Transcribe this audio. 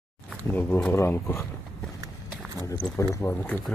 Доброго ранку. ДП Пароплавників.